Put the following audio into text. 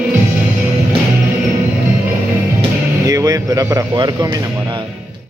Y voy a esperar para jugar con mi enamorada.